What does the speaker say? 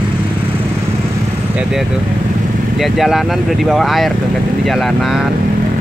Lihat dia tuh. Lihat jalanan udah di bawah air tuh, lihat ini jalanan.